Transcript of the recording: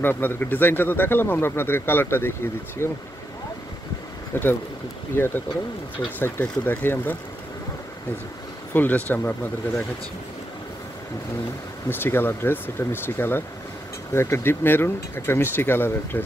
আমরা আপনাদেরকে ডিজাইনটা তো দেখালাম, আমরা আপনাদেরকে কালারটা দেখিয়ে দিচ্ছি। কেমন এটা ইয়েটা করো, সাইডটা একটু দেখাই আমরা। এই যে ফুল ড্রেসটা আমরা আপনাদেরকে দেখাচ্ছি, মিষ্টি কালার ড্রেস, এটা মিষ্টি কালার, একটা ডিপ মেরুন, একটা মিষ্টি কালারের ড্রেস।